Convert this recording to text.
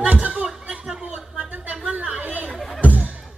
ราชบุตรราชบุตรมาตั้งแต่เมื่อไหร่